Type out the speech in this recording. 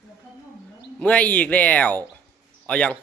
เมื่อยอีกแล้ว เอายัง